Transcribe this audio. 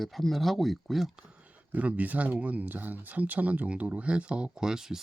판매를 하고 있고요. 이런 미사용은 이제 한 3,000원 정도로 해서 구할 수 있습니다.